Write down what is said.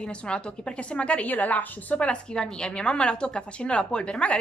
Che nessuno la tocchi, perché se magari io la lascio sopra la scrivania e mia mamma la tocca facendo la polvere, magari.